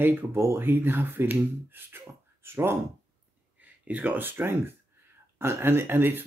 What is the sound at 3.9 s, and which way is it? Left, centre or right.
Speech, centre.